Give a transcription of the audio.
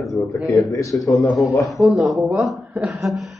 Ez volt a kérdés, hogy honnan hova. Honnan hova.